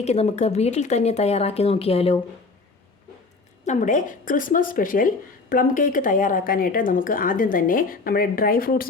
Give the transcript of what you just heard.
നമുക്ക് വീട്ടിൽ തന്നെ തയ്യാറാക്കി നോക്കിയാലോ? നമ്മുടെ Christmas special plum cake തയ്യാറാക്കാനായിട്ട് നമുക്ക് ആദ്യം തന്നെ നമ്മുടെ ഡ്രൈ ഫ്രൂട്ട്സ്.